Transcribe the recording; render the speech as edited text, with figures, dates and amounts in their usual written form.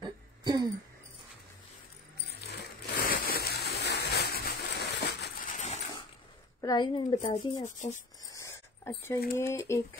Price मैंने बता दी है आपको। अच्छा, ये एक।